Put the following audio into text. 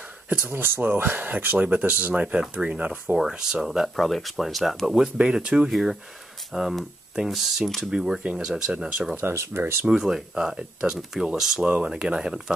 It's a little slow, actually, but this is an iPad 3, not a 4, so that probably explains that. But with Beta 2 here, things seem to be working, as I've said now several times, very smoothly. It doesn't feel as slow, and again, I haven't found